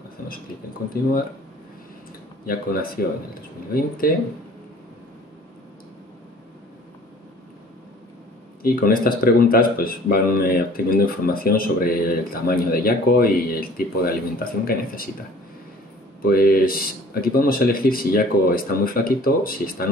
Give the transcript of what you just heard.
Hacemos clic en continuar. Yacco nació en el 2020. Y con estas preguntas pues van obteniendo información sobre el tamaño de Yacco y el tipo de alimentación que necesita. Pues aquí podemos elegir si Yacco está muy flaquito, si está